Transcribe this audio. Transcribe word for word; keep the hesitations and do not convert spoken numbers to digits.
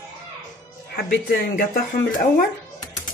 حبيت نقطعهم الأول.